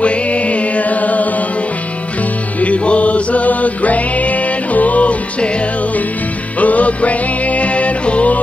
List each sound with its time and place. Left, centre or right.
0.0 s music: left
2.6 s music: left
6.6 s music: left